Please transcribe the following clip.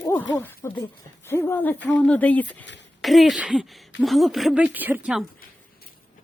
О, Господи, це валиться воно де із криші, могло прибити к чертям.